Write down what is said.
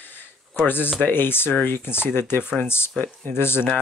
Of course, this is the Acer. You can see the difference, but this is an